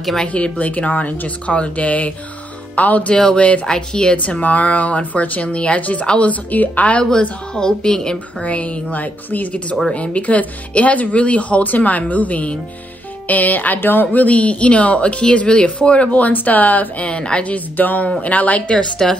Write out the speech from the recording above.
Get my heated blanket on and just call it a day. I'll deal with IKEA tomorrow. Unfortunately, I was hoping and praying, like, please get this order in, because it has really halted my moving. And I don't really, you know, IKEA is really affordable and stuff, and I just don't, and I like their stuff.